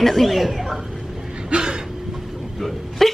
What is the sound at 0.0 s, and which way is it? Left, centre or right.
Speech, centre.